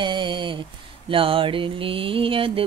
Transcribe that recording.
लाडली।